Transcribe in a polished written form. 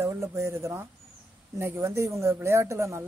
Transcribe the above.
லெவலில் போயிருக்கிறான். இன்றைக்கி வந்து இவங்க விளையாட்டில் நல்லா.